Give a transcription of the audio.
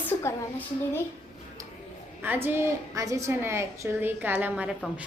શું કરવાના છે દીદી? આજે છે ને, એકચ્યુઅલી કાલે અમારે ફંક્શન.